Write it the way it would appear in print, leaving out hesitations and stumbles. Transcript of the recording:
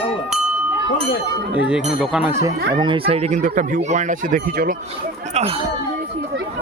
এই যে এখানে দোকান আছে এবং এই সাইডে কিন্তু একটা ভিউ পয়েন্ট আছে, দেখি চলো।